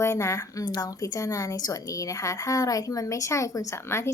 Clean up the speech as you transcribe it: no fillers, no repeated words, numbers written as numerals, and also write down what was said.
นะลองพิจารณาในส่วนนี้นะคะ ถ้าอะไรที่มันไม่ใช่คุณสามารถที่